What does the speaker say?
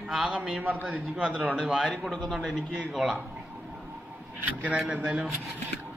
ആകെ മീൻ വറുത്ത രുചിക്ക് മാത്രമുണ്ട്. വാരി കൊടുക്കുന്നോണ്ട് എനിക്ക് കൊള്ളാം. ചിക്കനായാലും എന്തായാലും.